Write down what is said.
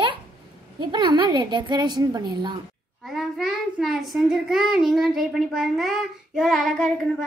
இப்போ நம்ம டெக்கரேஷன் பண்ணிடலாம். அதான் ஃப்ரெண்ட்ஸ், நான் செஞ்சுருக்கேன். நீங்களும் ட்ரை பண்ணி பாருங்கள். எவ்வளோ அழகாக இருக்குன்னு.